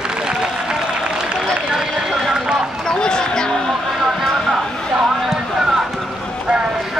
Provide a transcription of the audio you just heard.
너무 쉽다.